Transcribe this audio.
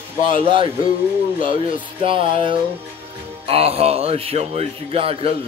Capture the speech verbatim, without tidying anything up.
Spy like who, love your style. Uh-huh, show me what you got, cause